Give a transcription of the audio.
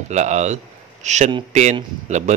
là ở, 身边 là bên.